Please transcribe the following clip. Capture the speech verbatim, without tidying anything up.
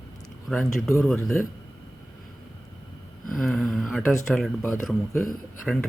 ஒரு அஞ்சு டோர் வருது. அட்டாச் டாய்லெட் பாத்ரூமுக்கு ரெண்டு.